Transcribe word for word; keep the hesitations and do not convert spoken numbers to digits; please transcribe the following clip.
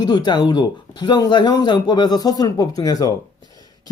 의도 있잖아, 의도. 부정사 형용사 용법에서 서술용법 중에서.